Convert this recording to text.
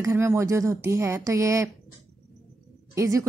घर में मौजूद होती है तो ये इजी।